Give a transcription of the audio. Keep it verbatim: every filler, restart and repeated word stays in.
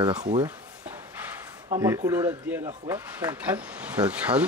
أخويا. هما الكولورات ديالها أخويا، فيها الكحل. فيها الكحل.